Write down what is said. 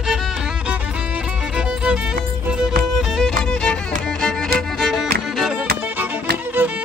(no speech)